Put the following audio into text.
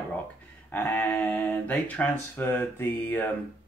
Rock, and they transferred the